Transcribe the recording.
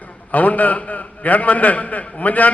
അതുകൊണ്ട് ഗവൺമെന്റ് ഉമ്മൻചാണ്ടി.